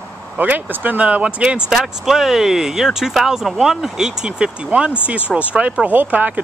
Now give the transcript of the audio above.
Okay, it's been, once again, Static Display, year 2001, 1851, Cicero Striper, whole package.